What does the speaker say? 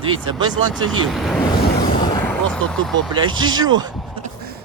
Дивіться, без ланцюгів. Просто тупо, блядь, жу.